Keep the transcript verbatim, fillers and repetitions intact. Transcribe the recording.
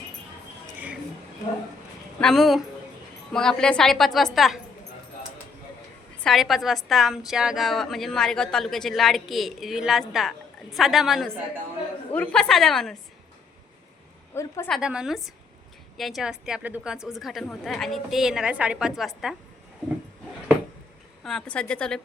नामू, मग आपल्या साडेपाच वाजता साडेपाच वाजता आमच्या गावा म्हणजे मारेगाव तालुक्याचे लाडके विलासदा, साधा माणूस, उर्फ साधा माणूस, उर्फ साधा माणूस यांच्या हस्ते आपल्या दुकानाचं उद्घाटन होत आहे आणि ते येणार आहे साडेपाच वाजता. आता सध्या चालू आहे.